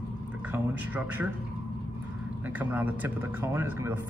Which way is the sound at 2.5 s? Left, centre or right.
Centre.